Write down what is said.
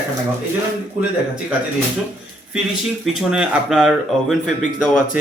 এই জন্য আমি খুলে দেখাচ্ছি, কাছে নিয়ে এসো। ফিনিশিং পিছনে আপনার ওভেন ফেব্রিক্স দেওয়া আছে।